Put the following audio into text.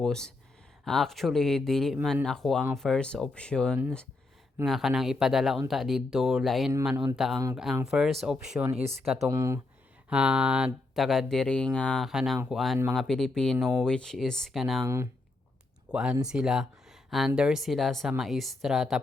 Actually, dili man ako ang first option nga kanang ipadala unta didto, lain man unta ang first option is katong taga diri nga kanang kuan mga Pilipino, which is kanang kuan sila, under sila sa maestra.